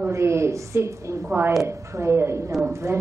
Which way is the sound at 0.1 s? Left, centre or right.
Right.